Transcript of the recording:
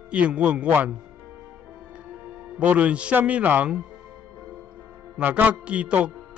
应允阮。无论啥物人，若佮基督。